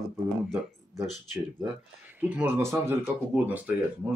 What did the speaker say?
повернуть дальше череп, да. Тут можно на самом деле как угодно стоять. Можно